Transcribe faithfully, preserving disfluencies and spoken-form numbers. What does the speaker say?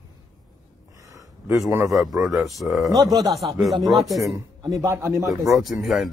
This is one of our brothers. Uh, Not brothers, sir. Please, I'm a mad person. Him, I'm a bad, I'm a mad person. They brought him here in.